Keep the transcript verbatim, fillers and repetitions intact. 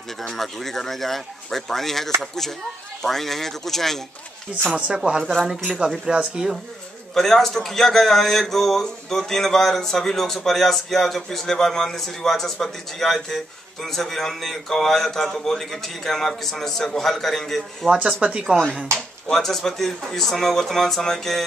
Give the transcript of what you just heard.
इतने टाइम मजदूरी करने जाएं, भाई पानी है तो सब कुछ है, पानी नहीं है तो कुछ नहीं है। इस समस्या को हल कराने के लिए कभी प्रयास किए हो? प्रयास तो किया गया है, एक दो दो तीन बार सभी लोग से प्रयास किया। जब पिछले बार माननीय श्री वाचस्पति जी आए थे तो उनसे भी हमने कहवाया था, तो बोले कि ठीक है हम आपकी समस्या को हल करेंगे। वाचस्पति कौन है? वाचस्पति इस समय वर्तमान समय के।